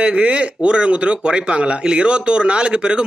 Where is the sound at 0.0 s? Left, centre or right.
Right.